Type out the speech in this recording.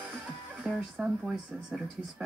There are some voices that are too special.